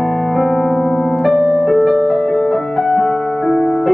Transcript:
(no speech)